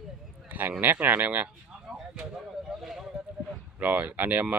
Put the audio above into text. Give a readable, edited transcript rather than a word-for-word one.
Hàng nét nha anh em nha. Rồi anh em.